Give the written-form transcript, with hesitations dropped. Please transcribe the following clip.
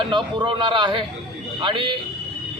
न पुरवणारा आहे आणि.